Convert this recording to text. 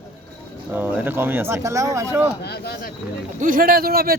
ও, এটা কমই আছে। 200 টাকা জোড়া।